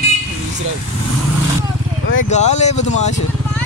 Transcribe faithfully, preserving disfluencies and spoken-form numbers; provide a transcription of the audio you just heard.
दूसरा ओए गाल है बदमाश।